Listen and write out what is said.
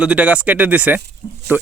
দুইটা গাছ কেটে দিছে। তো।